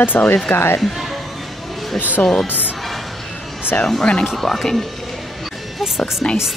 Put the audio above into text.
That's all we've got for soldes. So we're gonna keep walking. This looks nice.